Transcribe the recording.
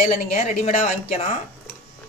நீங்கள் ரெடிமேடாக வாங்கிக்கலாம்.